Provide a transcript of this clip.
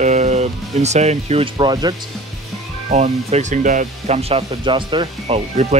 Insane huge project on fixing that camshaft adjuster. Oh, replacing.